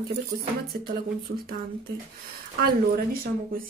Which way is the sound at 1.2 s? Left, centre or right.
Right.